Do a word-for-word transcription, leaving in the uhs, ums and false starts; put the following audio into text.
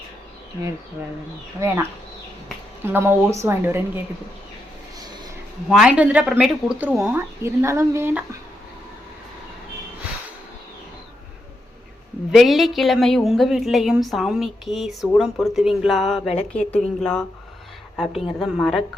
வேணாம். எங்கள் அம்மா ஓசு வாங்கிட்டு வரேன்னு கேட்குது. வாங்கிட்டு வந்துட்டு அப்புறமேட்டு கொடுத்துருவோம், இருந்தாலும் வேண்டாம். வெள்ளிக்கிழமை உங்கள் வீட்லேயும் சாமிக்கு சூடம் பொருத்துவீங்களா, விளக்கேற்றுவீங்களா அப்படிங்கிறத மறக்க.